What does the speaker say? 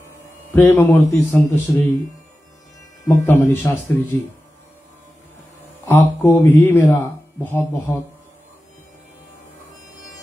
प्रेम मूर्ति संत श्री मुक्तामणि शास्त्री जी, आपको भी मेरा बहुत बहुत।